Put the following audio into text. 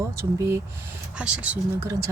준비하실 수 있는 그런.